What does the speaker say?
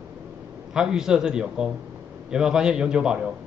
它预设这里有勾，有没有发现永久保留？